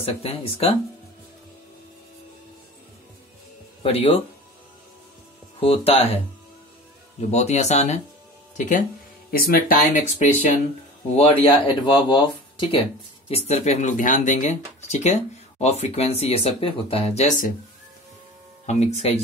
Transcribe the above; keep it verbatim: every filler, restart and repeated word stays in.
सकते हैं, इसका प्रयोग होता है, जो बहुत ही आसान है, ठीक है। इसमें time expression, word या एडवर्ब ऑफ, ठीक है, इस तरह पे हम लोग ध्यान देंगे, ठीक है, और फ्रीक्वेंसी ये सब पे होता है। जैसे हम इसका।